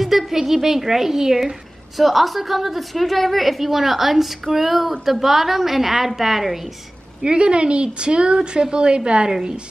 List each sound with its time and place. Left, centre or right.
0.3 s a woman's voice: centre
2.0 s a woman's voice: centre
7.2 s a woman's voice: right
9.3 s a woman's voice: right